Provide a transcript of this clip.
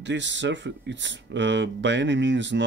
This surface, it's by any means